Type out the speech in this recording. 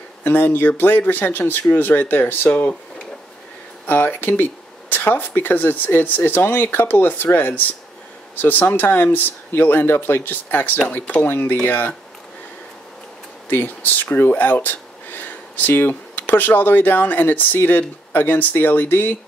And then your blade retention screw is right there. So it can be tough because it's only a couple of threads. So sometimes you'll end up like just accidentally pulling the screw out. So you push it all the way down and it's seated against the LED.